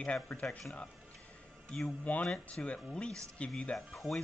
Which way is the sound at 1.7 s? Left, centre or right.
Centre.